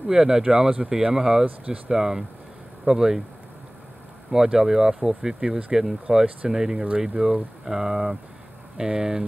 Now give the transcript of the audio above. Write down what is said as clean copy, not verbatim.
We had no dramas with the Yamahas, just probably my WR450 was getting close to needing a rebuild, and